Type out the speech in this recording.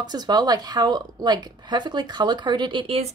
As well, like how like perfectly color coded it is.